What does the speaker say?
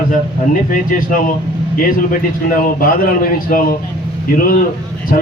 Sir. అన్నీ face చేసినాము, కేసులు పెట్టించుకున్నాము, బాధలు అనుభవించినాము. ఈరోజు.